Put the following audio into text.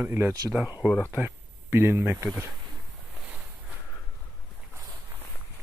İlacı da olarak da bilinmektedir.